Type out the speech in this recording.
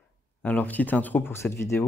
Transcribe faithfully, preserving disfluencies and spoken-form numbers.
Alors petite intro pour cette vidéo.